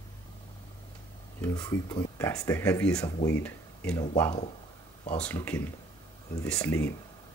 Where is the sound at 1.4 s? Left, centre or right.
Centre.